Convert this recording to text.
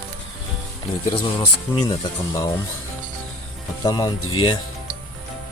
No i teraz mam rozkminę taką małą. A tam mam dwie.